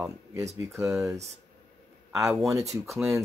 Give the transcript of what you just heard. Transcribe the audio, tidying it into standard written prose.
Is because I wanted to cleanse.